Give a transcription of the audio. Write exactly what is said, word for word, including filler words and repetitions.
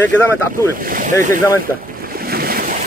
هيك زي ما انت عطوني، هيك هيك زي ما انت.